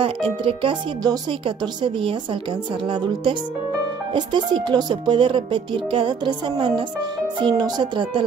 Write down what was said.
Entre casi 12 y 14 días alcanzar la adultez. Este ciclo se puede repetir cada 3 semanas si no se trata.